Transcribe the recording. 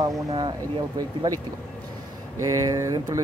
una herida por proyectil balístico. Dentro de los